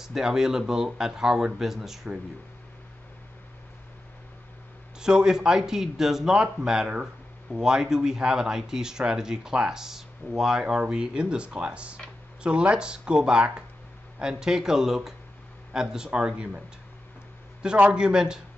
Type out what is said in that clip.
They're available at Harvard Business Review. So if IT does not matter, why do we have an IT strategy class? Why are we in this class? So let's go back and take a look at this argument. This argument